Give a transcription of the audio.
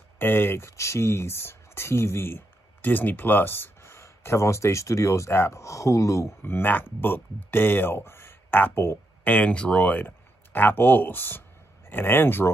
Egg, cheese, TV, Disney Plus, KevOnStage Studios app, Hulu, MacBook, Dell, Apple, Android, Apples, and Android.